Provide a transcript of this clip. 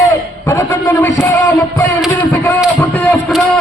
11 నిమిషాల 38 సెకండ్లు పూర్తి చేసుకున్నారు.